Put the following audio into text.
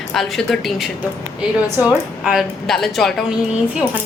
আলু সেদ্ধ, ডিম সেদ্ধ এই রয়েছে ওর। আর ডালের জলটাও নিয়ে নিয়েছি ওখানে।